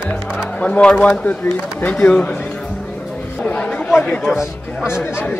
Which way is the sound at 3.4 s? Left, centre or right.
Left.